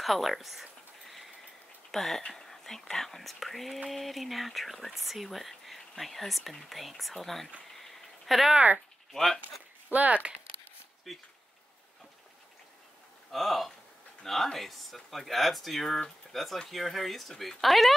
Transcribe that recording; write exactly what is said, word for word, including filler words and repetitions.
Colors. But I think that one's pretty natural. Let's see what my husband thinks. Hold on. Hadar! What? Look. Speak. Oh, nice. That's like adds to your, that's like your hair used to be. I